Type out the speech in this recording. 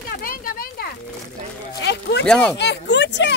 Venga, venga, venga. Escuche, escuche.